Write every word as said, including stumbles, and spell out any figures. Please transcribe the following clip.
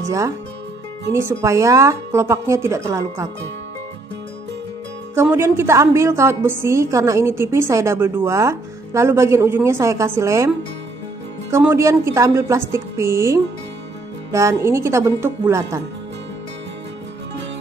Ini supaya kelopaknya tidak terlalu kaku. Kemudian kita ambil kawat besi, karena ini tipis saya double dua. Lalu bagian ujungnya saya kasih lem. Kemudian kita ambil plastik pink dan ini kita bentuk bulatan.